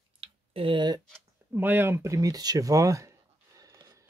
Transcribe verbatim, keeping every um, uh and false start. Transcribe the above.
E, mai am primit ceva.